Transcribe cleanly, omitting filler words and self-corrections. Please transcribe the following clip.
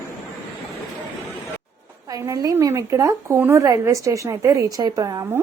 Finally మేము ఇక్కడ Coonoor railway station అయితే రీచ్ అయిపోయాము.